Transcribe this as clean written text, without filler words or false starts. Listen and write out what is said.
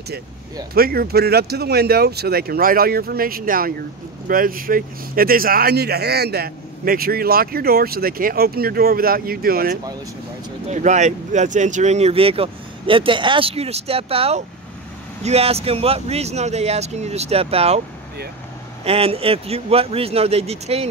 It. Yeah. Put it up to the window so they can write all your information down, your registration. If they say, I need to hand that, make sure you lock your door so they can't open your door without you doing it. That's a violation of rights right there. Right. That's entering your vehicle. If they ask you to step out, you ask them what reason are they asking you to step out? Yeah. And what reason are they detaining?